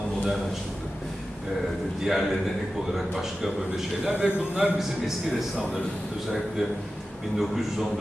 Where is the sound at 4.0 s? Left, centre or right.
Right.